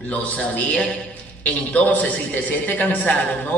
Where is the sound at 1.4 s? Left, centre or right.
Left.